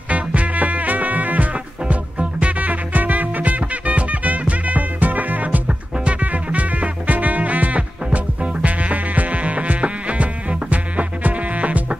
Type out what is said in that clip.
(no speech)